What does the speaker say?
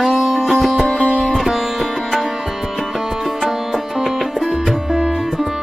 (no speech)